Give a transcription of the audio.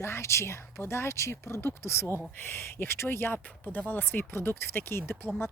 Подачі продукту свого. Якщо я б подавала свій продукт в такій дипломатичній